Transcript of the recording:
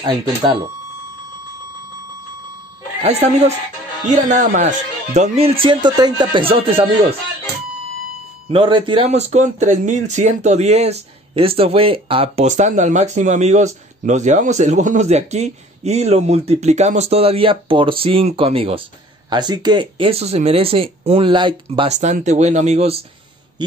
A intentarlo. Ahí está, amigos. Mira nada más. 2130 pesotes, amigos. Nos retiramos con 3110. Esto fue apostando al máximo, amigos. Nos llevamos el bonus de aquí y lo multiplicamos todavía por 5, amigos. Así que eso se merece un like bastante bueno, amigos.